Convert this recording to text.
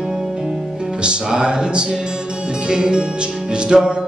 The silence in the cage is dark.